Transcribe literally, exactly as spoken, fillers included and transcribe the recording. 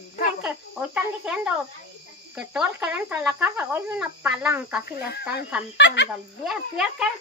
Que hoy están diciendo que todo el que entra a la casa, hoy una palanca así le están zampando al pie, pie que.